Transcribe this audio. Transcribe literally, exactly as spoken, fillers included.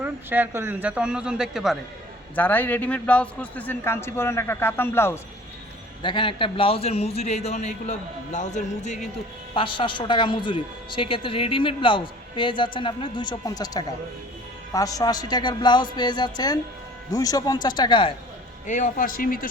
Share করে দিন যাতে অন্যজন দেখতে পারে। যারাই রেডিমেড ব্লাউজ খুঁজতেছেন, কাঞ্চিপুরম একটা কাতান ব্লাউজ দেখেন, একটা ব্লাউজের মজুরি এই ধরনের, এইগুলো ব্লাউজের মজুরি কিন্তু পাঁচ সাতশো টাকা মজুরি। সেক্ষেত্রে রেডিমেড ব্লাউজ পেয়ে যাচ্ছেন আপনি দুইশো পঞ্চাশ টাকা। পাঁচশো আশি টাকার ব্লাউজ পেয়ে যাচ্ছেন দুইশো পঞ্চাশ টাকায়। এই অফার সীমিত।